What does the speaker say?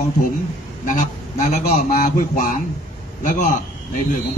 องถมนะครับนะแล้วก็มาห้วยขวาง แล้วก็ในเรื่องของ